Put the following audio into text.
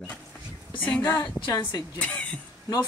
Singa chance ejja.